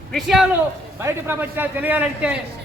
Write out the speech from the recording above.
విషయాలు బయట ప్రపంచాలు తెలియాలంటే.